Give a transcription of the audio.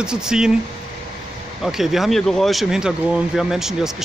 Zu ziehen. Okay, wir haben hier Geräusche im Hintergrund, wir haben Menschen, die das